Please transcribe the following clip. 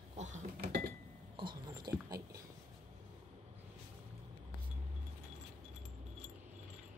ご飯。ご飯あるで。はい。